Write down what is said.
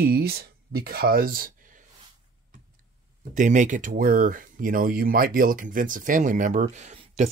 Because they make it to where, you know, you might be able to convince a family member to